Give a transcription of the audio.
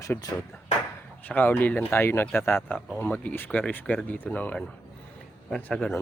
Sudsod. Saka uli lang tayo nagtatata o mag-square-square dito ng ano. Sa ganun.